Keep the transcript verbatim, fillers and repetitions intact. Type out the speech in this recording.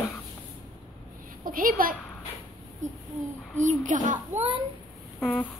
Okay, but y- you got one? Mm.